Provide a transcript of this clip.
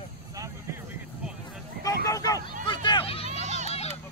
Go, go, go! First down!